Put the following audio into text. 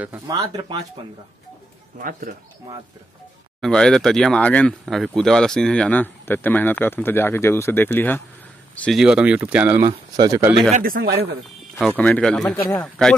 देखा। मात्र 5.15। मात्र? मात्र। संगवारी तो तरिया में आ गेन, अभी कूदे वाला सीन है जाना, तो इतने मेहनत करथन तो जाके जरूर से देख लिहा। CG Gautam YouTube channel में सर्च कर लिहा। कमेंट कर दे संगवारी हो। हाँ, कमेंट कर लिहा। कमेंट कर दिया।